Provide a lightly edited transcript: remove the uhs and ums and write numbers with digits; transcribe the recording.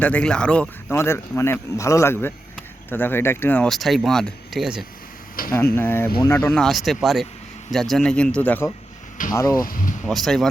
এটা দেখলে আরও তোমাদের মানে ভালো লাগবে। তো দেখো এটা একটি অস্থায়ী বাঁধ, ঠিক আছে, কারণ বন্যা টন্যা আসতে পারে, যার জন্যে কিন্তু দেখো আরও অস্থায়ী বাঁধ।